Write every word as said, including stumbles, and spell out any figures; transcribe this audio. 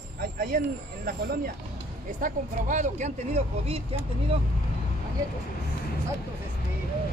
Ahí en, en la colonia está comprobado que han tenido COVID, que han tenido, han hecho sus, sus actos este,